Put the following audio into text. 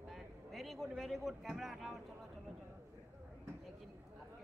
Very good, very good, camera हटाओ, चलो चलो चलो। लेकिन आपके।